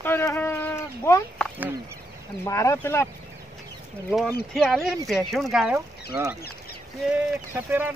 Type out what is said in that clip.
ગોમ અને મારા પેલા લોનથી આલી ને ભેંસું ગાયો એ એક સપેરા.